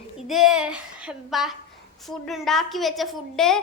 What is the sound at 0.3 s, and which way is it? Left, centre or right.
A woman's voice, centre.